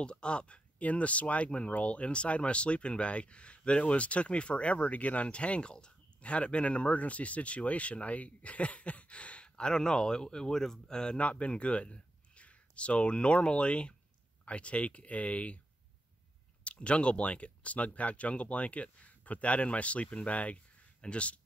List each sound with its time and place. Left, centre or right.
0.0 s speech: left
11.1 s speech: left
16.6 s speech: left